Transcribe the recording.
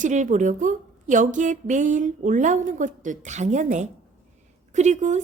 를 보려고 여기에 매일 올라오는 것도 당연해. 그리고